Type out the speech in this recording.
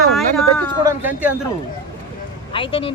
నన్ను దక్కించుకోవడానికి అంతే అందరూ. అయితే నేను.